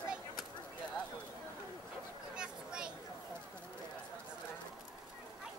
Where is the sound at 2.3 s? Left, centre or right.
Centre.